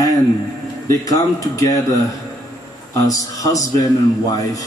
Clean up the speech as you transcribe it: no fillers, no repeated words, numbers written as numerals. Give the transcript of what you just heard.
And they come together as husband and wife.